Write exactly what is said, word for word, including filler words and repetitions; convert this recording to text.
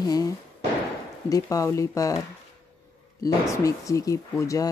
हैं दीपावली पर लक्ष्मी जी की पूजा।